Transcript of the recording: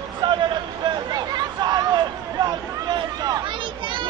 Sale la difesa! Sale la difesa!